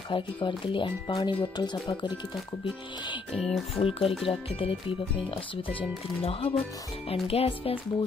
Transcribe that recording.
ପାଖାପାଖି କରିଦେଲି। ଆଣ୍ଡ ପାଣି ବୋଟଲ ସଫା କରିକି ତାକୁ ବି ଫୁଲ୍ କରିକି ରଖିଦେଲି, ପିଇବା ପାଇଁ ଅସୁବିଧା ଯେମିତି ନହେବ। ଆଣ୍ଡ ଗ୍ୟାସ୍ ଫ୍ୟାସ୍ ବହୁତ।